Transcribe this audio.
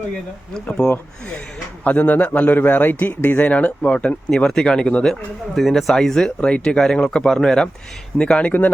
അപ്പോൾ ആദ്യം തന്നെ നല്ലൊരു വെറൈറ്റി ഡിസൈനാണ് ബോട്ടൻ നിവർത്തി കാണിക്കുന്നത്. ഇതിന്റെ സൈസ്, റേറ്റ് കാര്യങ്ങളൊക്കെ പറഞ്ഞു തരാം. ഇന്ന് കാണിക്കുന്ന.